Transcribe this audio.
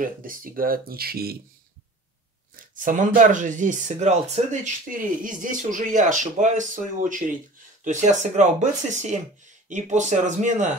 Достигают ничьей. Самандар же здесь сыграл cd4, и здесь уже я ошибаюсь в свою очередь. То есть я сыграл bc7, и после размена